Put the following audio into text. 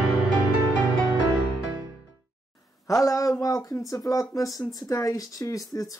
Hello and welcome to Vlogmas, and today is Tuesday the